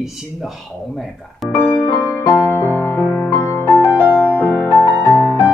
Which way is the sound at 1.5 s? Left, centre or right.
Left.